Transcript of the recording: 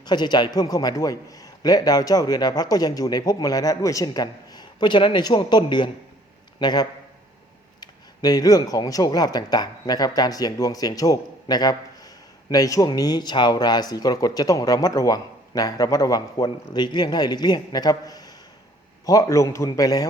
ค่าใช้จ่ายเพิ่มเข้ามาด้วย และดาวเจ้าเรือนอาภัพก็ยังอยู่ในภพมรณะด้วยเช่นกัน เพราะฉะนั้นในช่วงต้นเดือน นะครับ ในเรื่องของโชคลาภต่างๆนะครับ การเสี่ยงดวงเสี่ยงโชคนะครับ ในช่วงนี้ชาวราศีกรกฎจะต้องระมัดระวังนะระมัดระวังควรหลีกเลี่ยงได้หลีกเลี่ยงนะครับ เพราะลงทุนไปแล้ว